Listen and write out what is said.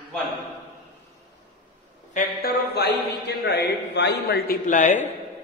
1. Factor of y we can write y multiply.